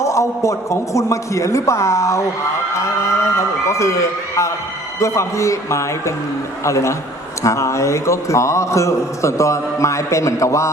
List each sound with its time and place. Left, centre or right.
0.0 s a man's voice: left